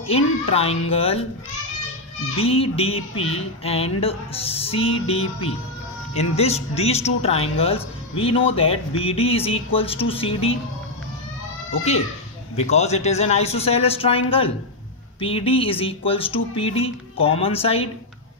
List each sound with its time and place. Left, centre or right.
0.0 s speech: centre
2.3 s speech: centre
12.5 s speech: centre